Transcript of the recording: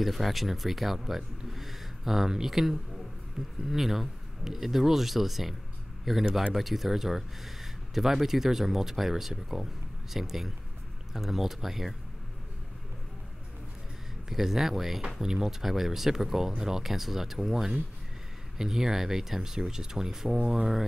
The fraction and freak out, but you can, you know, the rules are still the same. You're going to divide by 2/3 or divide by 2/3 or multiply the reciprocal. Same thing. I'm going to multiply here, because that way, when you multiply by the reciprocal, it all cancels out to 1. And here I have 8 times 3, which is 24.